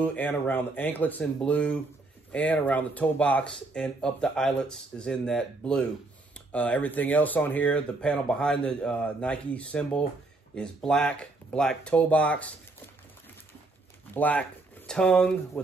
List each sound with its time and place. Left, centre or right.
0.0 s speech: centre
14.1 s speech: centre